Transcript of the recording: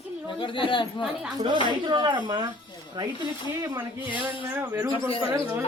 ఇప్పుడు రైతులు ఉన్నారమ్మా, రైతులకి మనకి ఏమైనా ఎరువులు కొనుక్కోవడానికి.